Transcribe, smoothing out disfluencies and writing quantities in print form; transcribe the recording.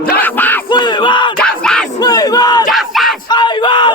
Justice! We want justice! We want justice! I want.